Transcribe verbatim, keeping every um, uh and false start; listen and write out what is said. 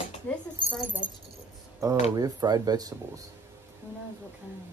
This is fried vegetables. Oh, we have fried vegetables. Who knows what kind?